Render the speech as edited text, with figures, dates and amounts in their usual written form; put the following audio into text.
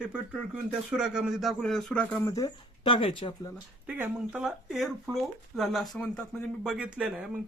ते पेट्रोल घेऊन त्या सुराखामध्ये, दाखवलेल्या सुराखामध्ये टाकायचे आपल्याला. ठीक आहे. मग त्याला एअर फ्लो झाला असं म्हणतात. म्हणजे मी बघितलेलं आहे. मग.